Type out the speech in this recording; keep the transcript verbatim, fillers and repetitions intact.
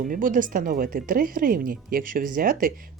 Буде становити три гривні, якщо взяти.